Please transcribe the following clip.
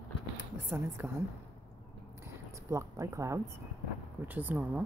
The sun is gone. It's blocked by clouds, which is normal.